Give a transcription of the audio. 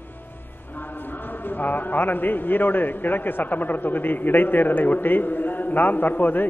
ஆனந்தி, ஈரோடு கிழக்கு சட்டமன்ற தொகுதி இடைத்தேர்தலை ஒட்டி நாம் தற்போது